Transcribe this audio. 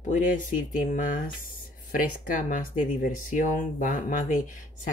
Podría decirte más fresca, más de diversión, más de